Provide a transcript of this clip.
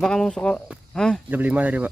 Apa kamu sekolah? Hah? Jam 5 tadi, Pak.